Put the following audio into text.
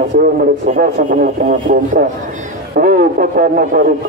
ಸೇವೆ ಮಾಡೋಕ್ಕೆ ಸದಾ ಸಿದ್ಧನಿರ್ತೀನಿ ಅಂತ ಹೇಳ್ತಾ ಇದೇ 26ನೇ ತಾರೀಕು.